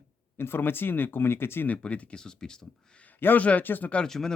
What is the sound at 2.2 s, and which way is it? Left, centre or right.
Speech, centre.